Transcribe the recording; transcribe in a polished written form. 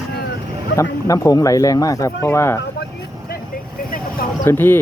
น้ำโขงไหลแรงมากครับ เพราะว่า พื้นที่